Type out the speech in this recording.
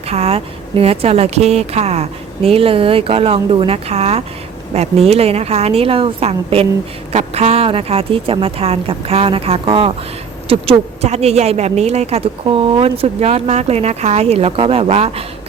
คะ เนื้อจระเข้ค่ะ นี้เลยก็ลองดูนะคะ แบบนี้เลยนะคะอันนี้เราสั่งเป็นกับข้าวนะคะ ที่จะมาทานกับข้าวนะคะ ก็ จุกๆจานใหญ่ ๆ แบบนี้เลยค่ะทุกคนสุดยอดมากเลยนะคะ เห็นแล้วก็แบบว่า